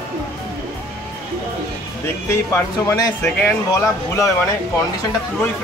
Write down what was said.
দেখতেই পারছো, মানে সেকেন্ড হ্যান্ড বলা ভুল হবে, মানে কন্ডিশনটা পুরোই।